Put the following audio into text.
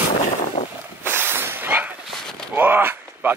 Boah, war